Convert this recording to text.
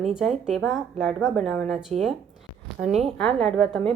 બની જાય તેવા લાડવા બનાવવાના છીએ. અને આ લાડવા તમે